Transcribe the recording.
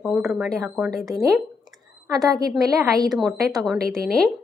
Powder ಮಾಡಿ ಹಾಕ್ಕೊಂಡಿದ್ದೀನಿ. ಅದಾಗಿದ್ಮೇಲೆ 5 ಮೊಟ್ಟೆ ತೊಗೊಂಡಿದ್ದೀನಿ.